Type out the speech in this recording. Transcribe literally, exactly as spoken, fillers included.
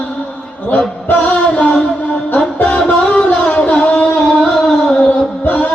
রব্বানা আনতা মাওলানা। রব্বানা।